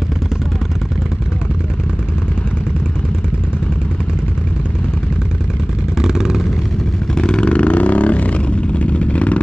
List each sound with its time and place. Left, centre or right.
5.9 s vehicle: centre
7.2 s vehicle: left